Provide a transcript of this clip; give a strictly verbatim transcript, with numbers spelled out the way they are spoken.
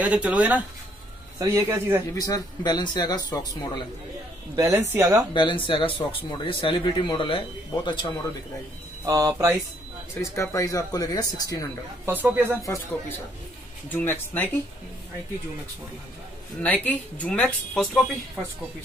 जब चलोगे ना सर, ये क्या चीज है? ये भी sir Balenciaga socks model है। Balenciaga Balenciaga socks model, ये सेलिब्रिटी मॉडल है, बहुत अच्छा मॉडल बिक रहा है। प्राइस? सर इसका प्राइस आपको लगेगा sixteen hundred. First copy है sir? First copy sir. Zoomax Nike, Nike Zoomax model है। Nike Zoomax first copy, first copy.